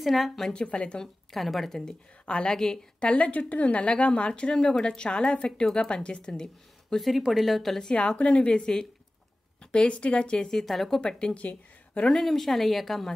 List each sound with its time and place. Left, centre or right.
0.0 s a woman's voice: centre
0.7 s a woman's voice: left
1.3 s a woman's voice: centre
2.2 s a woman's voice: left
4.3 s a woman's voice: left
7.0 s a woman's voice: centre
8.2 s a woman's voice: left
9.7 s a woman's voice: left
10.6 s a woman's voice: centre
11.0 s a woman's voice: left
11.3 s speech: left
12.2 s a woman's voice: centre